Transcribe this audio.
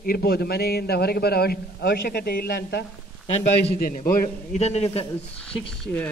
ಇರ್ಬೋದು, ಮನೆಯಿಂದ ಹೊರಗೆ ಬರೋ ಅವಶ್ಯಕತೆ ಇಲ್ಲ ಅಂತ ನಾನು ಭಾವಿಸಿದ್ದೇನೆ. ಇದನ್ನು ನೀವು.